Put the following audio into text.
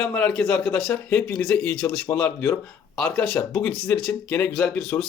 Selamlar herkese arkadaşlar. Hepinize iyi çalışmalar diliyorum. Arkadaşlar, bugün sizler için gene güzel bir soru.